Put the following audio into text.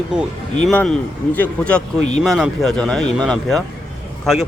뭐 2만, 이제 고작 그 2만 암페어잖아요. 2만 암페어 가격.